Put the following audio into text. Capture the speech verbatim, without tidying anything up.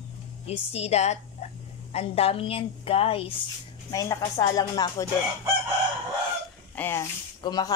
You see that? Ang dami niyan, guys. May nakasalang na ako doon. Ayan. Kumakain.